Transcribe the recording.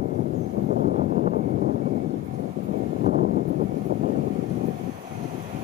(no speech)